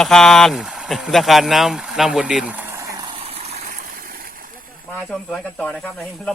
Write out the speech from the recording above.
คาร ธนาคารน้ำบนดิน มาชมสวนกันต่อนะครับใน